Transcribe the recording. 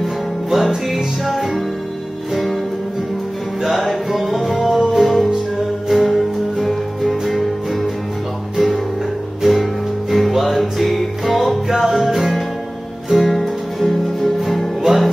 วันที่ฉัน ได้พบเธอ วันที่พบกัน วัน